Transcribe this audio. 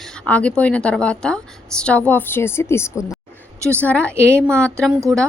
ఆగిపోయిన తర్వాత stove off చేసి తీసుకుందాం. చూసారా, ఏ మాత్రం కూడా.